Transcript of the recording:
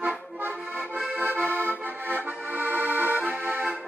(no speech)